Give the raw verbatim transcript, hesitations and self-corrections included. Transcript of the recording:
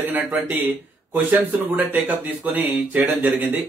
జరిగినటువంటి క్వశ్చన్స్ ను కూడా టేకప్ తీసుకొని చేయడం జరిగింది.